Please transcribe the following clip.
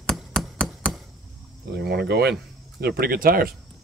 Doesn't even want to go in. These are pretty good tires.